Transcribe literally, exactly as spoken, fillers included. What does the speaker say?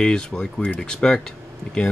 Like we would expect. Again,